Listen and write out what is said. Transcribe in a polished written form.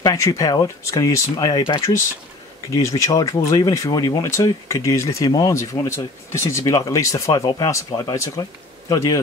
Battery powered, it's going to use some AA batteries. Could use rechargeables even if you really wanted to. Could use lithium ions if you wanted to. This needs to be like at least a 5-volt power supply basically. The idea